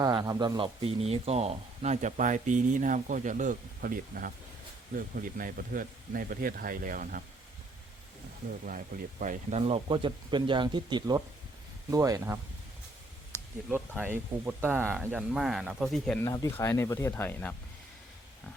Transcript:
ทำดันลอปปีนี้ก็น่าจะปลายปีนี้นะครับ ก็จะเลิกผลิตนะครับ เลิกผลิตในประเทศไทยแล้วนะครับ เลิกลายผลิตไป ดันลอปก็จะเป็นยางที่ติดรถ ด้วยนะครับ ติดรถไถคูโบต้ายันมานะเท่าที่เห็นนะครับที่ขายในประเทศไทยนะครับ